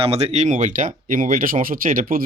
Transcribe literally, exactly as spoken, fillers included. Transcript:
আমাদের এই মোবাইলটা এই মোবাইলটা সমস্যা হচ্ছে এটা।